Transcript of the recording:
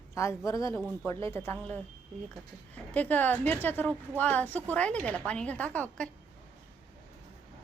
आज बरं झालं ऊन पडलंय तर चांगलं हे करते. ते का मिरच्याचं रोप सुकू राहिले, त्याला पाणी टाकावं काय?